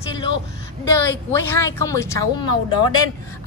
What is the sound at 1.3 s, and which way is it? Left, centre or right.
A woman's voice, centre.